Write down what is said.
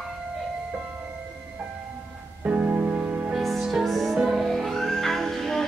Missed your stocking and your